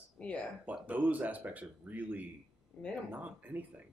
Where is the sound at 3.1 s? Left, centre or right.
Centre.